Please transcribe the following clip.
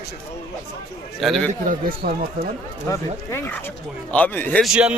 Yani Öğrendik biraz beş parmak falan. Tabii en küçük boyu. Abi her şeyi.